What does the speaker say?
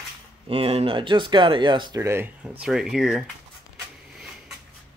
And I just got it yesterday. It's right here.